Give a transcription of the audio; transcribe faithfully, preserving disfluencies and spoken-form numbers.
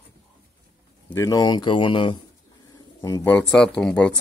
Din nou încă un, un bălțat, un bălțat.